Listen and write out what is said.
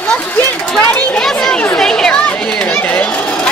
Let's get ready. Cassidy, stay here. Stay here, okay?